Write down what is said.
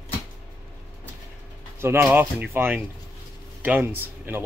So not often you find guns in a